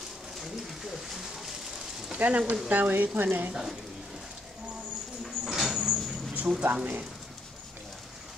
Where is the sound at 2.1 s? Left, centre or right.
Right.